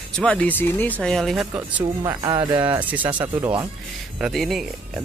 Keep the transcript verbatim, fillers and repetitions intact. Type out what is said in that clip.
Cuma di sini saya lihat kok cuma ada sisa satu doang. Berarti ini.